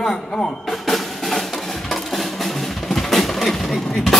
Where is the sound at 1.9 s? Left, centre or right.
Centre.